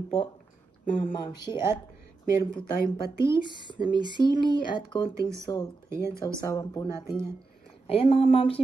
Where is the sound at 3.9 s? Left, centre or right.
Centre.